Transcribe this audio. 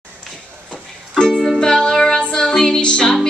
Isabella Rossellini shot me.